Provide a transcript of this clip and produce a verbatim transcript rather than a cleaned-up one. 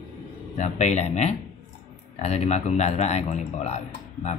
ဒါပိတ်လိုက်မယ်။ဒါဆိုဒီမှာကွန်ပျူတာဆိုတဲ့ icon လေးပေါ်လာပြီ။ဒီမှာ။